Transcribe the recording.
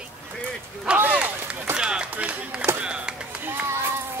Good job, Christian. Good job.